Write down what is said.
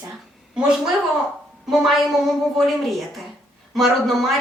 Можливо, ми маємо мимоволі мріяти, марудно.